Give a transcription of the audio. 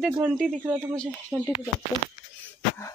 घंटी दिख रहा था मुझे, घंटी बजाते।